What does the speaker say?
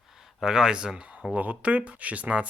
Ryzen логотип, 16.